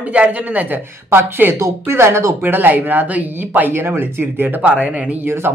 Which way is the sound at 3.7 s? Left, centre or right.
Right.